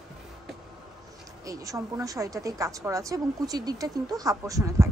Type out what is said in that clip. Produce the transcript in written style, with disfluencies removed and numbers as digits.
এই যে সম্পূর্ণ শাড়িটাতেই কাজ করা আছে এবং কুচির দিকটা কিন্তু হাফ পোর্শনে থাকবে।